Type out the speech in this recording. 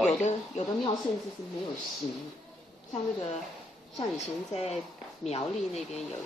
有的庙甚至是没有形，像以前在苗栗那边有。